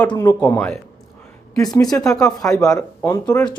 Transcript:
কাঠিন্য কমায়। কিশমিশে থাকা ফাইবার অন্ত্রের।